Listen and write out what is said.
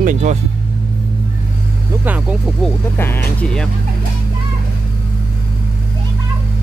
Mình thôi. Lúc nào cũng phục vụ tất cả anh chị em.